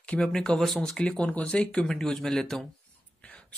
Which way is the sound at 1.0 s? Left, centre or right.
Left.